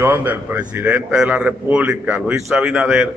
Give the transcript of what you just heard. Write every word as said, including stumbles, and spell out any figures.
Del presidente de la República, Luis Abinader.